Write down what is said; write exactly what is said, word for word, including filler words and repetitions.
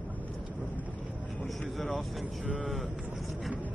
Unë shfrytëzoj rastin që.